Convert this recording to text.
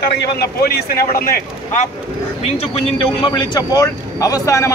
ഇറങ്ങി വന്ന പോലീസിനെ അവിടെ നിന്ന് ആ പിഞ്ചു കുഞ്ഞിന്റെ ഉമ്മ വിളിച്ചപ്പോൾ അവസാനം.